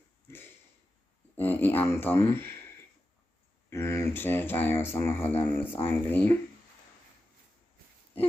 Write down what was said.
I Anton przyjeżdżają samochodem z Anglii.